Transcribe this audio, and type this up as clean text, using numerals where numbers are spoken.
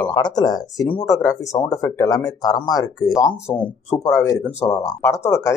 படத்துல cinematography, sound effect எல்லாமே தரமா இருக்கு. சாங்ஸும் சூப்பராகவே இருக்குன்னு சொல்லலாம். படத்தோட கதை.